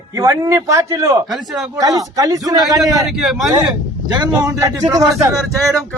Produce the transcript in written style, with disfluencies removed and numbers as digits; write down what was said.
ఇవన్నీ పార్టీలు కలిసినా కానీ మళ్ళీ జగన్మోహన్ రెడ్డి ఖచ్చితంగా వస్తారు. చేయడం.